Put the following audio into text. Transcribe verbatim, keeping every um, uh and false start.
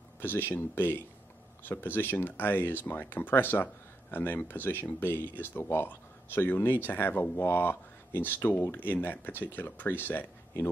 position B. So position A is my compressor, and then position B is the wah. So you'll need to have a wah installed in that particular preset in